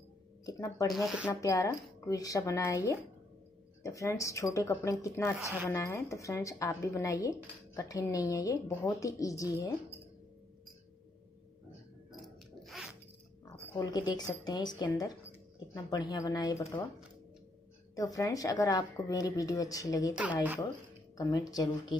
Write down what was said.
कितना बढ़िया, कितना प्यारा क्विल्ट सा बना है ये। तो फ्रेंड्स छोटे कपड़े में कितना अच्छा बना है। तो फ्रेंड्स आप भी बनाइए, कठिन नहीं है ये, बहुत ही इजी है। आप खोल के देख सकते हैं इसके अंदर कितना बढ़िया बना है ये बटुआ। तो फ्रेंड्स अगर आपको मेरी वीडियो अच्छी लगे तो लाइक और कमेंट ज़रूर कीजिए।